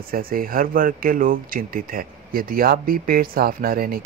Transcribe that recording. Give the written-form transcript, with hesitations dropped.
समस्या से हर वर्ग के लोग चिंतित हैं। यदि आप भी पेट साफ न रहने।